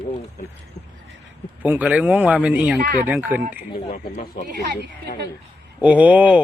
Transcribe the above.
ผมก็เลยงงว่ามันอีหยังเกิดหยังขึ้น ผมนึกว่าเพิ่นมาสอบขึ้นอยู่ทาง โอ้โห